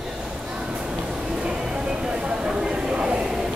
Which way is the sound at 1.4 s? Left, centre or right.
Right.